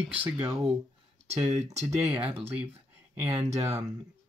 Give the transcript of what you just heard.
Weeks ago to today, I believe. And